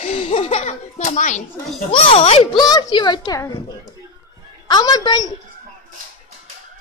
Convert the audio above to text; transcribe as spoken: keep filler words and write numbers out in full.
No, mine. Whoa, I blocked you right there. I want Brent.